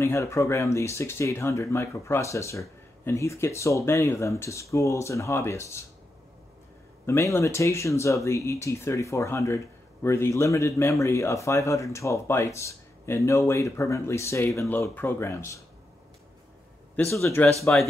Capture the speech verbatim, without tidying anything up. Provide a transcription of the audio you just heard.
How to program the sixty-eight hundred microprocessor, and Heathkit sold many of them to schools and hobbyists. The main limitations of the E T thirty-four hundred were the limited memory of five hundred twelve bytes and no way to permanently save and load programs. This was addressed by